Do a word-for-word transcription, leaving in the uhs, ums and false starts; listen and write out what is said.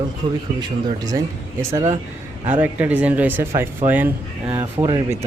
খুবই খুবই সুন্দর ডিজাইন। এছাড়া আরও একটা ডিজাইন রয়েছে ফাইভ পয়েন্ট ফোরের ভিতর।